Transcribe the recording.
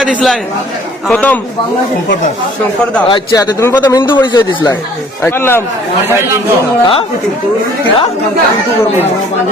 দিছলাই প্রথম? আচ্ছা, তো তুমি প্রথম হিন্দু পরিচয় দিছলাই। তোমার নাম? হ্যাঁ? হ্যাঁ?